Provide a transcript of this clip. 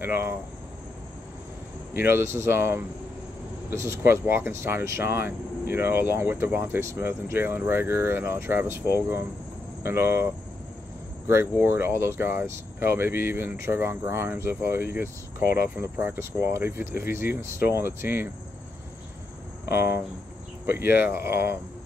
And you know, this is Quez Watkins' time to shine, you know, along with DeVonta Smith and Jalen Reagor and Travis Fulgham and Greg Ward, all those guys. Hell, maybe even Trevon Grimes if he gets called up from the practice squad, if he's even still on the team. But yeah,